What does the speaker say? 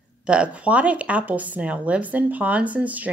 The aquatic apple snail lives in ponds and streams.